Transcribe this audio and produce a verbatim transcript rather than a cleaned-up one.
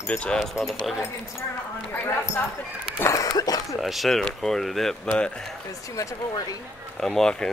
Bitch ass motherfucker. So I should have recorded it, but It was too much of a worry. I'm walking.